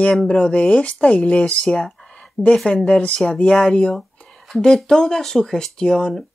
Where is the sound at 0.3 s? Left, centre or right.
Centre.